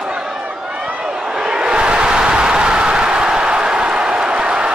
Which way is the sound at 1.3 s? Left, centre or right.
Centre.